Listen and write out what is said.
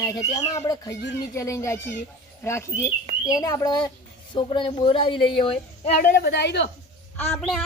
છે. તેમાં આપણે ખજૂરની ચેલેન્જ રાખી છે. તેને આપણે છોકરાને બોલાવી લઈએ હોય. એ હડો, બધા આવી દો આપણે.